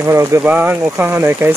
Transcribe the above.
हराव गोबां अखा हानायखाय।